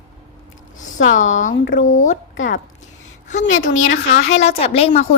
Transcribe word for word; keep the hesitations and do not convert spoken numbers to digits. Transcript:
สอง root กับ ข้างในตรงนี้นะคะ ให้เราจับเลขมาคูณ